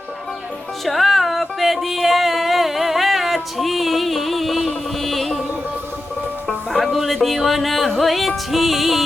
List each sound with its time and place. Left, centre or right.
0.9 s music: centre
6.7 s music: centre